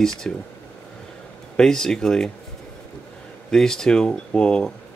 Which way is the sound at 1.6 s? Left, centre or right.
Centre.